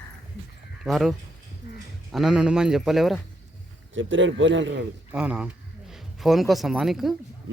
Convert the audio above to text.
వారు అన్న నుండమని చెప్పలేవరా? చెప్తున్నాడు, పోనీ అంటున్నాడు. అవునా? ఫోన్ కోసమా నీకు?